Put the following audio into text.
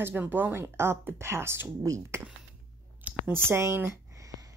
Has been blowing up the past week and saying